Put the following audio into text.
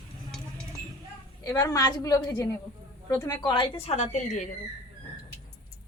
এবার মাছগুলো ভেজে নেব। প্রথমে কড়াইতে সাদা তেল দিয়ে দেবো।